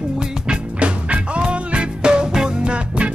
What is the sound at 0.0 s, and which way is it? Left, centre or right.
Music, centre.